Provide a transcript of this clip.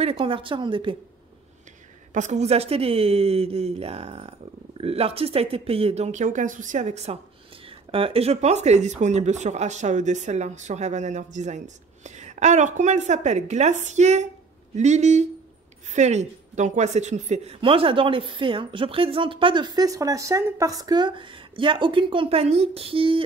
Les convertir en DP. Parce que vous achetez l'artiste a été payé, donc il n'y a aucun souci avec ça. Et je pense qu'elle est disponible sur HAED, celle-là, sur Heaven and Earth Designs. Alors, comment elle s'appelle? Glacier Lily Fairy. Donc, ouais, c'est une fée. Moi, j'adore les fées. Hein. Je présente pas de fées sur la chaîne parce que il n'y a aucune compagnie qui...